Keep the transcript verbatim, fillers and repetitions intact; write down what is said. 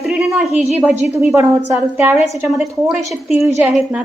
मैत्रिणींनो, ही जी भजी तुम्ही बनवत चाल त्यावेळेस याच्यामध्ये थोडेसे तीळ जे आहेत ना.